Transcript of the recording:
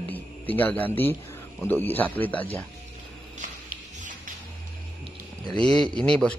Tinggal ganti untuk gigi satelit aja. Jadi ini bos.